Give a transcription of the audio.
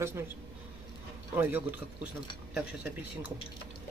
Проснулись. Ой, йогурт как вкусно. Так, сейчас апельсинку.